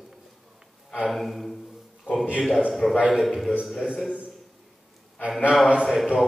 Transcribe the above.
and computers provided to those places. And now as I talk,